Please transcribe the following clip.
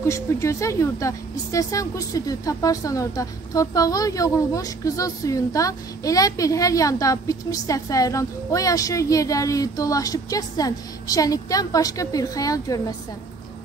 Quş bu gözəl yurda, istəsən quş südü taparsan orada. Torpağı yoğrulmuş qızıl suyundan, elə bir hər yanda bitmiş zəfəran. O yaşıl yerləri dolaşıb gəzsən, şənlikdən başqa bir xəyal görməzsən.